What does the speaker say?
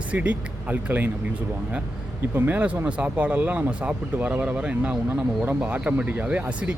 Acidic alkaline அப்படின்னு சொல்லுவாங்க. இப்போ மேலே சொன்ன சாப்பாடெல்லாம் நம்ம சாப்பிட்டு வர வர வர என்ன ஆகும்னா நம்ம உடம்பு ஆட்டோமேட்டிக்காகவே அசிடிக்.